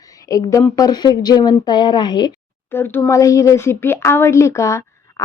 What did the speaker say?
एकदम परफेक्ट जेवण तयार आहे. तर तुम्हाला ही रेसिपी आवडली का?